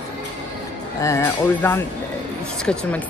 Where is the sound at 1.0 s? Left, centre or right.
Centre.